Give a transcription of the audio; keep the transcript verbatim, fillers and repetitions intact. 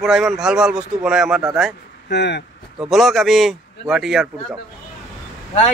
পৰা ইমান ভাল ভাল বস্তু বনায় আমাৰ দাদাই। তো বলক, আমি গুৱাহাটী এয়াৰপৰ্ট যাওঁ।